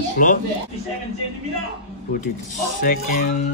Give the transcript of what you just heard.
Flour. Put it second.